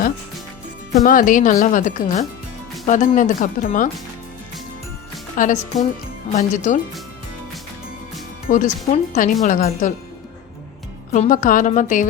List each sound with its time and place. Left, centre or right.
1.0 s speech: left
5.4 s speech: left
8.4 s speech: left
11.1 s speech: left